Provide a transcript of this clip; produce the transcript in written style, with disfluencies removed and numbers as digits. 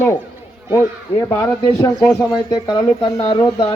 ఏ భారతదేశం కోసం అయితే కలలు కన్నారో.